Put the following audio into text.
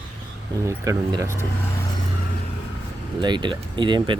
ఇక్కడ ఉంది రస్టింగ్ లైట్గా. ఇదేం పెద్ద.